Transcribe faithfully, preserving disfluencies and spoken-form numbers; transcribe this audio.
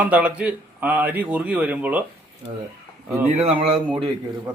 തിളച്ച് ആ അരി കുറുകി വരുമ്പോൾ അതെ, പിന്നീട് നമ്മളത് മൂടി വെക്കും ഒരു.